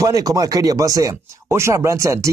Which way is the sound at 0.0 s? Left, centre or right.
Right.